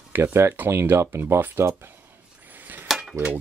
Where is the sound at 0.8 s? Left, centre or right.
Right.